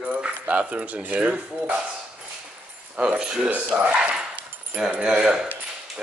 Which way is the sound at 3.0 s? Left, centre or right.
Right.